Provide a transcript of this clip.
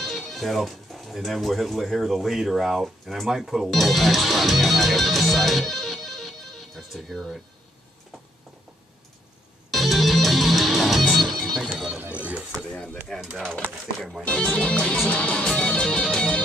And then we'll hear the leader out, and I might put a little extra on the end. I haven't decided. I have to hear it. I think I got an idea for the end to end out. I think I might use one of these.